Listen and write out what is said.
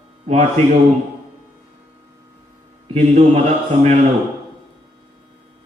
വാർഷികവും ഹിന്ദു മത സമ്മേളനവും.